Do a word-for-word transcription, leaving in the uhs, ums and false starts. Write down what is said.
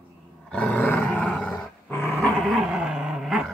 (no speech)